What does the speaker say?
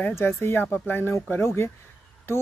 है। जैसे ही आप अप्लाई now करोगे तो